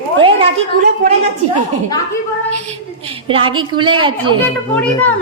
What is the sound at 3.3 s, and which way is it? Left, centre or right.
A woman's voice, right.